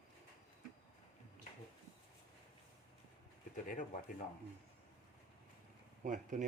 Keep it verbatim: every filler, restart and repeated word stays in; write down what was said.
เป็นตัวใดดอกบาดพี่น้อง โอ้ยตัวนี้